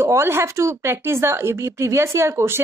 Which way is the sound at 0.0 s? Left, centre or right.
Right.